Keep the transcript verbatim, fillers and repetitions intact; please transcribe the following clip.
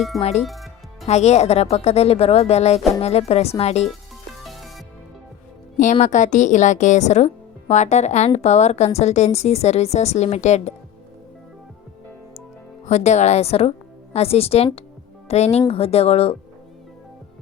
Click ಮಾಡಿ. ಹಾಗೆ ಅದರ ಪಕ್ಕದಲ್ಲಿ ಬರುವ ಬೆಲ್ ಐಕನ್ ಮೇಲೆ ಪ್ರೆಸ್ ಮಾಡಿ. ನೇಮಕಾತಿ ಇಲಾಖೆ ಹೆಸರು Water and Power Consultancy Services Limited. ಹುದ್ದೆಗಳ ಹೆಸರು ಅಸಿಸ್ಟೆಂಟ್ ಟ್ರೈನಿಂಗ್ ಹುದ್ದೆಗಳು.